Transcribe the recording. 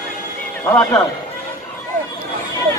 Malachi.